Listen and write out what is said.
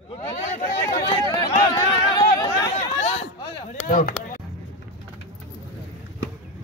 Down.